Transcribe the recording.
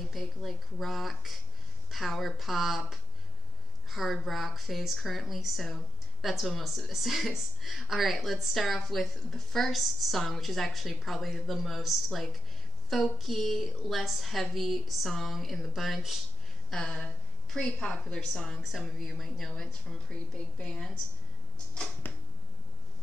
Big like rock, power pop, hard rock phase currently, so that's what most of this is. All right, let's start off with the first song, which is actually probably the most like folky, less heavy song in the bunch. Pretty popular song. Some of you might know it. It's from a pretty big band.